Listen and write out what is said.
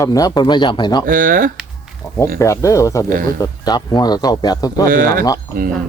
เนาะเพิ่นมาย้ำให้เนาะ เออ 68เด้อว่าซั่นเดี๋ยวเพิ่นก็กลับหัวกับ98ซั่นตัวพี่น้องเนาะ อืม